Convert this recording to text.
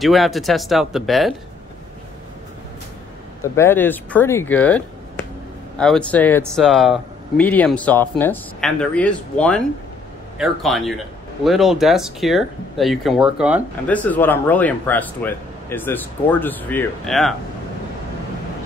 Do have to test out the bed. The bed is pretty good. I would say it's medium softness. And there is one aircon unit. Little desk here that you can work on. And this is what I'm really impressed with, is this gorgeous view. Yeah.